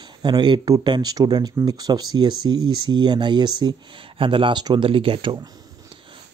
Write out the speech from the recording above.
8 to 10 students, mix of CSE, ECE and ISC, and the last one, the Legato.